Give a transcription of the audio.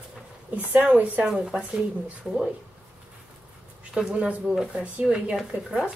И самый-самый последний слой, чтобы у нас была красивая яркая краска.